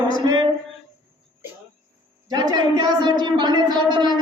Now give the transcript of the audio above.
भोसले, ज्याच्या इतिहासाची पाने चालताना.